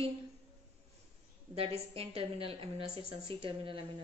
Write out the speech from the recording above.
That is N-terminal amino acids and C-terminal amino